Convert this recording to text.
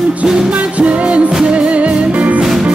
Took my chances.